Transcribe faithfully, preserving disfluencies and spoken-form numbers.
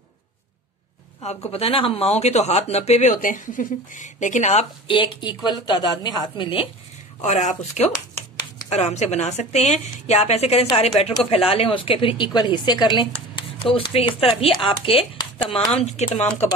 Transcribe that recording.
आपको पता है ना, हम माओ के तो हाथ नपे हुए होते हैं, लेकिन आप एक इक्वल तादाद में हाथ में लें और आप उसको आराम से बना सकते हैं। या आप ऐसे करें, सारे बैटर को फैला लें, उसके फिर इक्वल हिस्से कर लें, तो उस पर इस तरह भी आपके तमाम के तमाम कबाब।